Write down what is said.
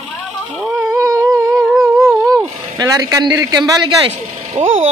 Melarikan diri kembali, guys.